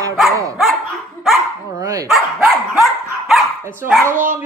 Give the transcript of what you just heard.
Dog. All right. And so how long